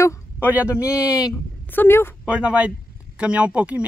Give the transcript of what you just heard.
Hoje é domingo. Sumiu. Hoje nós vai caminhar um pouquinho.